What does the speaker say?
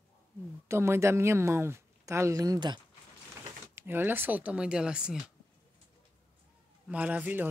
O tamanho da minha mão. Tá linda. E olha só o tamanho dela assim, ó. Maravilhosa.